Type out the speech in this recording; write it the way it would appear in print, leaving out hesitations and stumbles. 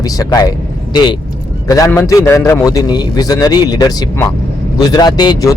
શકાય તે પ્રધાનમંત્રી નરેન્દ્ર મોદીની વિઝનરી લીડરશીપમાં ગુજરાતે.